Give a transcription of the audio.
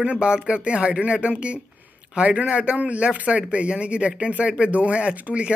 बात करते हैं हाइड्रोजन एटम की। Hydrogen atom left side पे यानी कि रिएक्टेंट साइड पे दो हैं, H2 लिखा।